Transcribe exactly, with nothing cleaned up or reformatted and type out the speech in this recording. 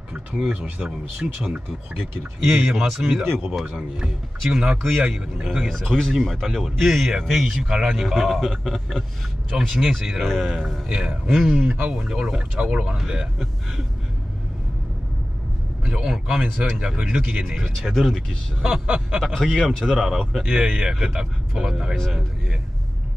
그 통영에서 오시다 보면 순천 그 고갯길이 굉장히 예, 예, 고- 맞습니다. 굉장히 고봐요, 사장님. 지금 나 그 이야기거든요. 거기서. 예, 거기서 힘 많이 딸려버려요. 예, 예, 백이십 갈라니까 좀 신경 쓰이더라고요. 예. 예, 웅 하고 이제 올라, 차 올라가는데. 이제 오늘 가면서 이제 그걸 느끼겠네요. 그 제대로 느끼시죠. 딱 거기 가면 제대로 알아. 예, 예, 그 딱 보고 예, 나가 있습니다. 예.